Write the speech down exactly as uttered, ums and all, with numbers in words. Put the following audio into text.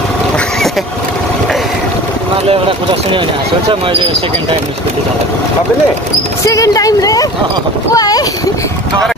तिमीहरूले एउटा कुरा सुन्यो भने हाँस उठ्छ, मैले second time scooty चलाएको। तपाईँले? सेकेन्ड टाइम रे? वाइ?